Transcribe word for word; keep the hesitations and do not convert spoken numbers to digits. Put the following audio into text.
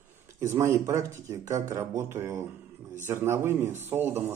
Из моей практики, как работаю с зерновыми, солодом.